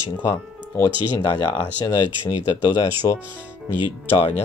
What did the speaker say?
情况，我提醒大家啊，现在群里的都在说，你找人家。